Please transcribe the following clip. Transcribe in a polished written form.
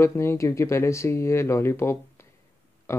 नहीं, क्योंकि पहले से ही ये लॉलीपॉप।